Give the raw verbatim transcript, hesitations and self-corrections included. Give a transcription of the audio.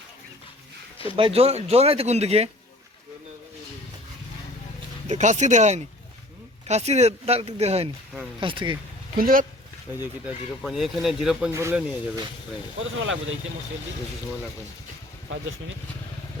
তো ভাই, জোন আইতে কোন দিকে? কাছ থেকে দেখা হয়নি, কাছ থেকে তার দেখা হয়নি। কাছ থেকে কোন জায়গা? এই যে কিটা জিরো পয়েন্ট, এখানে জিরো পয়েন্ট বললে নিয়ে যাবে আপনাকে। কত সময় লাগবে যাইতে মোটরসাইকেল? বেশি সময় লাগবে না। পাঁচ দশ মিনিট।